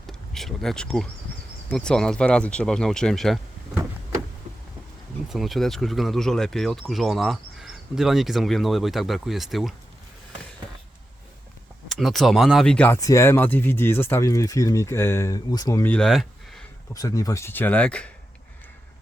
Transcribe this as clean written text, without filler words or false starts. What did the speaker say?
W środeczku. No co, na dwa razy trzeba, już nauczyłem się. No co, no środeczku już wygląda dużo lepiej, odkurzona. No dywaniki zamówiłem nowe, bo i tak brakuje z tyłu. No co, ma nawigację, ma DVD, zostawił mi filmik 8 milę poprzedni właścicielek.